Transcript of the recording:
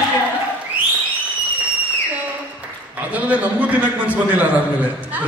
ಅದಲ್ಲದೆ ನಮಗೂ ತಿನ್ನಕ್ ಮನ್ಸು ಬಂದಿಲ್ಲ ಅದಾದ್ಮೇಲೆ.